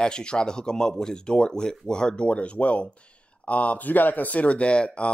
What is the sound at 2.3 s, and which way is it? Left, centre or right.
Speech, left.